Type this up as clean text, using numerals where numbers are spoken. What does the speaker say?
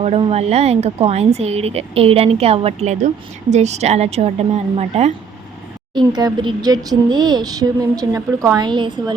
అవడం వల్ల ఇంకా కాయిన్స్ వేయడానికి అవ్వట్లేదు, జస్ట్ అలా చూడడమే అనమాట. ఇంకా బ్రిడ్జ్ వచ్చింది. యశ్ మేము చిన్నప్పుడు కాయిన్లు వేసేవాళ్ళం.